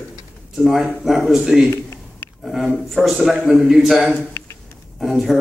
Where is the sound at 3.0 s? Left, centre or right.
Centre.